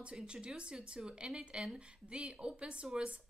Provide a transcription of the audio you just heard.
To introduce you to N8N, the open source